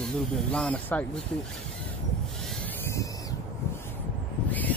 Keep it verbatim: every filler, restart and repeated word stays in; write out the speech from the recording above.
A little bit of line of sight with it.